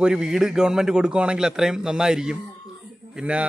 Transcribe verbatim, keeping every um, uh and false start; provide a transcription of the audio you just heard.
ഒരു വീട് ഗവൺമെൻറ് കൊടുക്കുകയാണെങ്കിൽ അത്രയും നന്നായിരിക്കും. പിന്നെ.